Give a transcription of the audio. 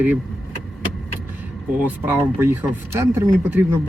По справам поїхав в центр, мені потрібно.